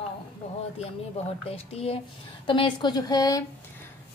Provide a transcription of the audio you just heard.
बहुत यम्मी, बहुत टेस्टी है। तो मैं इसको जो है।